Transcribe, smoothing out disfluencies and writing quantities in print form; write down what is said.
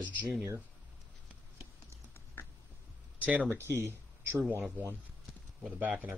Jr. Tanner McKee, true 1 of 1, with a back and